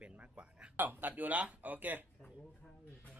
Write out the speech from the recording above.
เป็นมากกว่านะอ้าวตัดอยู่แล้วโอเค ใส่อุ้งข้าวอยู่ครับ